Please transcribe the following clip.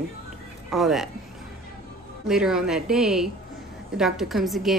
All that. Later on that day, the doctor comes again.